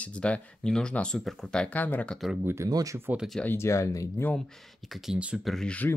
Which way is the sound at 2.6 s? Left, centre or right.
Right.